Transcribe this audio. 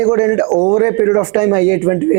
కూడా ఏంటంటే over a period of time అయ్యేటువంటివి.